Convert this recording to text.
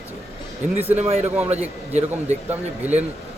হিন্দি সিনেমায় এরকম আমরা যেরকম দেখতাম যে ভিলেন।